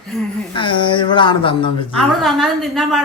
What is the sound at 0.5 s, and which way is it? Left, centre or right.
Speech, centre.